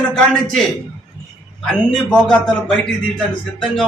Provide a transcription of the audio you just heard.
కాడి నుంచి అన్ని భోగాతాలు బయటికి తీయడానికి సిద్ధంగా.